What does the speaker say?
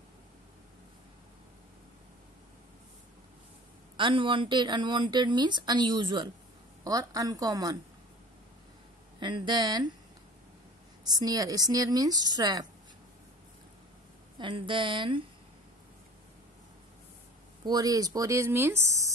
Unwanted, unwanted means unusual or uncommon. And then snare, snare means trap. And then porridge, porridge means